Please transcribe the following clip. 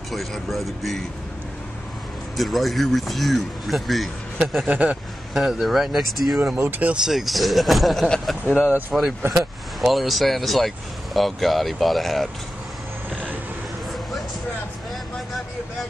Place I'd rather be than right here with you, with me. They're right next to you in a Motel 6. You know, that's funny. Wally was saying, it's like, oh God, he bought a hat. It's quick straps, man. Might not be a bad